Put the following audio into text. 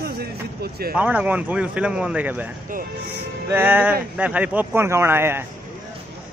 पावना कौन फिल्म कौन देखे बे? तो बे खाली पॉपकॉर्न खावना आया है।